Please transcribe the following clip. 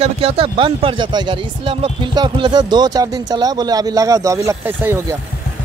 कभी क्या होता है बंद पड़ जाता है गाड़ी, इसलिए हम लोग फिल्टर खोल लेते हैं। 2-4 दिन चला है, बोले अभी लगा दो, अभी लगता है सही हो गया।